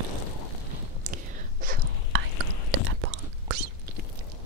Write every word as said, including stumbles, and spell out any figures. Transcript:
So I got a box.